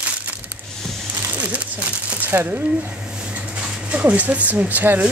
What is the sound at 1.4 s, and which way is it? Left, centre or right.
Speech, right.